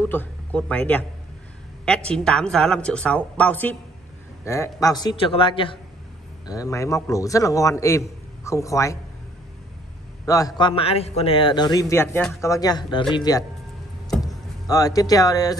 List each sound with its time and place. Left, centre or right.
0.0 s a man's voice: centre
10.2 s a man's voice: centre
14.7 s a man's voice: centre